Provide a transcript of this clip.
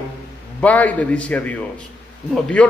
Va y le dice a Dios, nos dio.